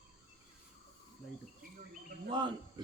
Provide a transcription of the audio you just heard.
Light. One.